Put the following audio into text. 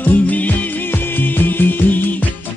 Me.